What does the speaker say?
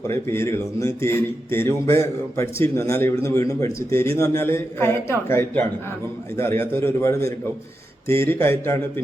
കുറേ പേരുകൾ. ഒന്ന് തേരി. തേരി മുമ്പേ പഠിച്ചിരുന്നു, എന്നാൽ ഇവിടുന്ന് വീണ്ടും പഠിച്ചു. തേരി എന്ന് പറഞ്ഞാൽ കയറ്റാണ്. അപ്പം ഇത് അറിയാത്തവർ ഒരുപാട് പേരുണ്ടാവും. തേരി കയറ്റാണ്.